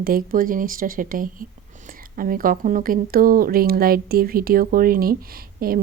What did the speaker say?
দেখবো জিনিসটা সেটাই। আমি কখনো কিন্তু রিং লাইট দিয়ে ভিডিও করিনি।